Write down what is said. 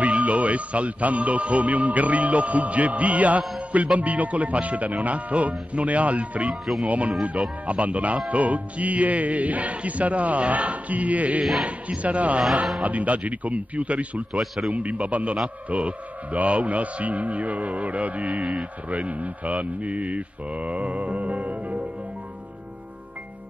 E saltando come un grillo fugge via. Quel bambino con le fasce da neonato non è altri che un uomo nudo abbandonato. Chi è? Chi sarà? Chi è? Chi sarà? Ad indagini compiute risultò essere un bimbo abbandonato da una signora di 30 anni fa.